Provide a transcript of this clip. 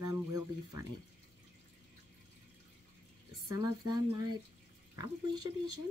Them will be funny. Some of them I probably should be ashamed.